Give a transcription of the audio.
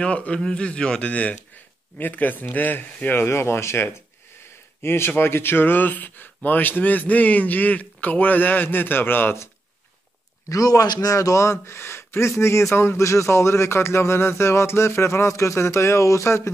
Ölümünüzü izliyor dedi. Milliyet Gazetesi'nde yer alıyor manşet. Yeni Şafak'a geçiyoruz. Manşetimiz ne İncil kabul eder ne Tevrat. Cumhurbaşkanı Erdoğan, Filistin'deki insanlık dışı saldırı ve katliamlarına Tevratlı referans gösteren Netanyahu sert bir